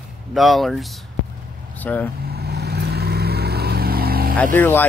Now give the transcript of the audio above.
So I do like